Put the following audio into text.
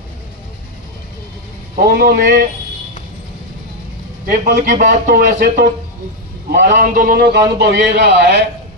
तो उन्होंने टेबल की बात तो वैसे तो हमारा आंदोलनों का अनुभव ये रहा है।